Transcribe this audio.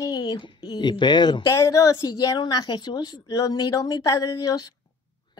Y Pedro. Y Pedro siguieron a Jesús, los miró mi Padre Dios.